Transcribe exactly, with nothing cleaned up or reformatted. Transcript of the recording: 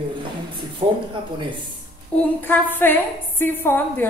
Origen sifón japonés. Un café sifón de